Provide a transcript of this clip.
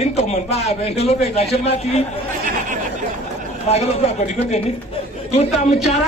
10 paa tenelotu aitashe matii paa kelotu akwetikwet tene. Tutamchara.